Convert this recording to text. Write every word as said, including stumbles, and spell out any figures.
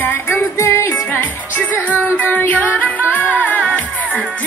And the day is right. She's a hunter, you're the fox.